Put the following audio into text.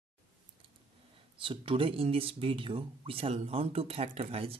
So today in this video we shall learn to factorize.